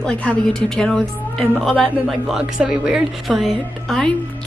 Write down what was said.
Like have a YouTube channel and all that and then like vlog, because that'd be weird. But I'm